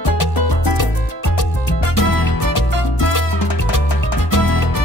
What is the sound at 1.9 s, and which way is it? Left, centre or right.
Music, left.